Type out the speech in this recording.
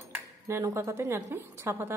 ᱱᱮ ᱱᱚᱝᱠᱟ ᱠᱟᱛᱮ ᱧᱮᱞ ᱯᱮ, ᱪᱷᱟᱯ ᱦᱟᱛᱟᱣ᱾